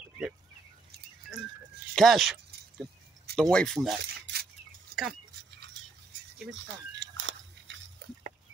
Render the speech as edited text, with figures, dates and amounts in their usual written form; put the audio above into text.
Cash, get away from that. Come. Give me the phone.